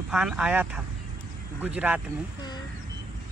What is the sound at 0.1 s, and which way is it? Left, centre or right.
Speech, centre.